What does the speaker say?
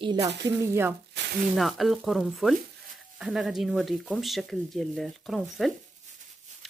إلى كمية من القرنفل. هنا غادي نوريكم الشكل ديال القرنفل.